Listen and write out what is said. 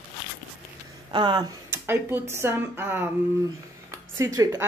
I put some citric